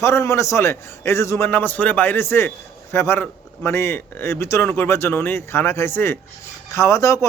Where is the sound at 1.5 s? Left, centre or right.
Left.